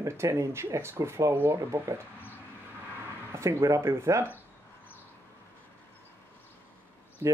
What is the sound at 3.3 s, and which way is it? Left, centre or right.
Speech, right.